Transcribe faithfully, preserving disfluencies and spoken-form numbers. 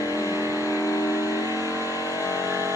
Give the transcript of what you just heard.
(no speech)